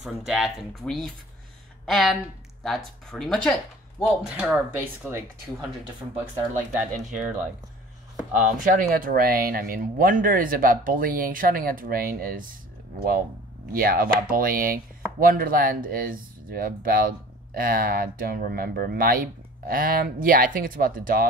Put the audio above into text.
From death and grief, and that's pretty much it. Well, there are basically like 200 different books that are like that in here, like Shouting at the Rain. I mean, Wonder is about bullying. Shouting at the Rain is, well, yeah, about bullying. Wonderland is about, don't remember. Yeah, I think it's about the dog.